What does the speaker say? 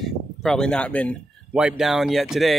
Probably not been wiped down yet today.